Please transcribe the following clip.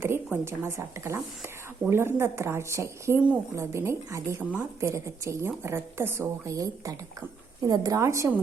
கொஞ்சமாக சாப்பிட்டுக்கலாம். உலர்ந்த திராட்சை ஹீமோகுளோபினை அதிகமாக பெருகச் செய்யும், இரத்த சோகையை தடுக்கும். இந்த திராட்சை.